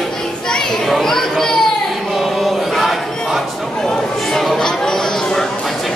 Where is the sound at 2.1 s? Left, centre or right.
Centre.